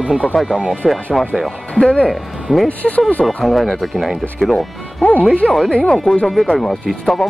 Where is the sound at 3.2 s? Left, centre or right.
Centre.